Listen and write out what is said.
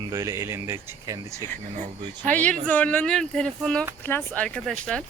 Böyle elinde kendi çekimin olduğu için. Hayır, olmasın? Zorlanıyorum. Telefonu Plus arkadaşlar.